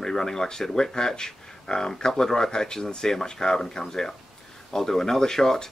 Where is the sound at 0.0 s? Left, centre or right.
Centre.